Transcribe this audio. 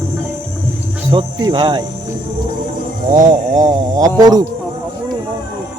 সত্যি ভাই, অপরূপ। অপরূপ, অপরূপ।